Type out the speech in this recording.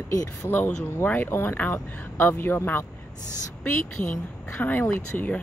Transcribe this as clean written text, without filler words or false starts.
It flows right on out of your mouth, speaking kindly to